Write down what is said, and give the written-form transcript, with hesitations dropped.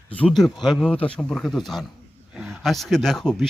যুদ্ধের ভয়াবহতা সম্পর্কে তো জানো। আজকে দেখো।